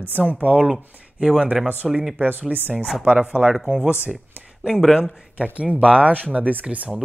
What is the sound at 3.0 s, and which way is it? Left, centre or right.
Speech, right.